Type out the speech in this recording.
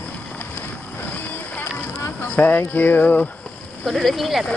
Thank you. Kau duduk sini lah kalau.